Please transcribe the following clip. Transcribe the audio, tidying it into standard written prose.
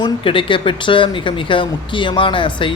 முன் கிடைக்கப்பெற்ற மிக மிக முக்கியமான செய்தி.